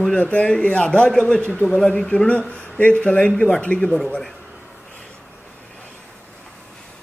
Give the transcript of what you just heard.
हो जाता है। ये आधा चम्मच सितोपलादी चूर्ण एक सलाइन की बाटली के बरोबर है।